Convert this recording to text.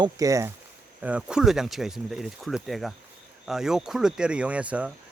높게 쿨러 장치가 있습니다. 이렇게 쿨러대가 요 쿨러대를 이용해서.